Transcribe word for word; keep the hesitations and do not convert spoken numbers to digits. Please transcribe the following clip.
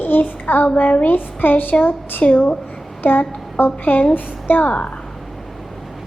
Is a very special tool that opens door.